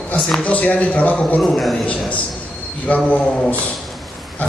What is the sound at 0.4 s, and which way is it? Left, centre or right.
Speech, centre.